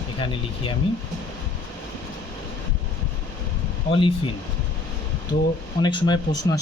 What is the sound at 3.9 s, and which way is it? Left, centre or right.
Speech, left.